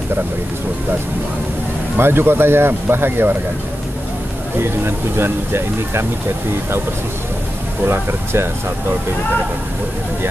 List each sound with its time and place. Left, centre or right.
2.0 s speech: right
4.6 s speech: right
7.8 s speech: right